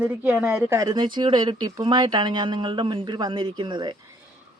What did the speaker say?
വന്നിരിക്കുകയാണ്. ഒരു കരുനെച്ചിയുടെ ഒരു ടിപ്പുമായിട്ടാണ് ഞാൻ നിങ്ങളുടെ മുൻപിൽ വന്നിരിക്കുന്നത്.